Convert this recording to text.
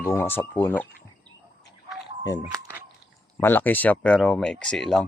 Bunga sa puno. Yan. Malaki siya pero maiksi lang.